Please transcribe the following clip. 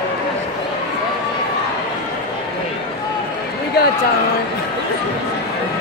We got time.